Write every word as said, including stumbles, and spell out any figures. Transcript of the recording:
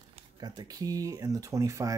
Got the key and the twenty-five.